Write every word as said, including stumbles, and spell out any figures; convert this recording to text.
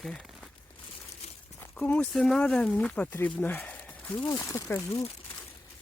Комусь не треба, мені потрібно. Ну, ось покажу.